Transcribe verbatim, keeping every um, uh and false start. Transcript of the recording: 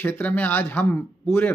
क्षेत्र में आज हम पूरे।